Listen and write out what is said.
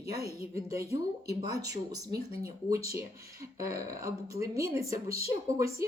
Я її віддаю і бачу усміхнені очі або племінниць, або ще когось.